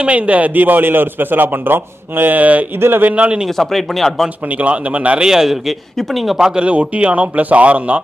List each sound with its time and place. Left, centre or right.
0.0 s a man's voice: right
3.4 s speech: centre
4.5 s speech: right
5.2 s a man's voice: centre